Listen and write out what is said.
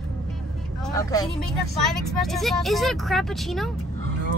Okay. Can you make that 5 espresso? Is it a crappuccino? No.